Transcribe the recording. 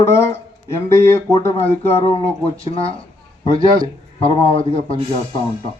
కూడా ఎన్డీఏ కూటమి అధికారంలోకి వచ్చిన ప్రజా పరమావధిగా పనిచేస్తూ ఉంటాం.